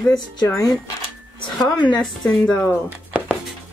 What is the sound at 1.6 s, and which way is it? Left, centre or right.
Speech, left.